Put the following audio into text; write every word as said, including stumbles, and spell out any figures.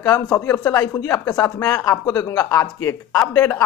Saudi अरब से live हूँ जी आपके साथ मैं आपको दे दूंगा आज की एक अपडेट।